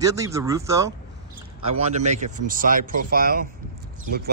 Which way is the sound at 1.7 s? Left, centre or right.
Right.